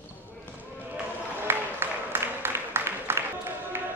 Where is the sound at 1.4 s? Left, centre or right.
Right.